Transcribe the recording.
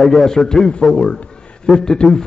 I guess, or 2 Ford. 52.